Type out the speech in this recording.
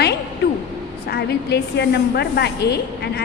2. So I will place here number by A and I